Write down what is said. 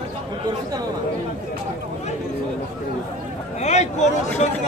এই।